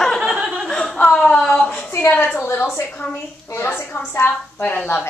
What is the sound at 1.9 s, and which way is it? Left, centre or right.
Speech, left.